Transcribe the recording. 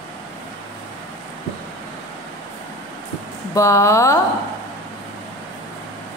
Ba.